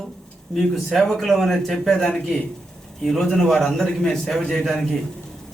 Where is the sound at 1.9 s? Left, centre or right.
Centre.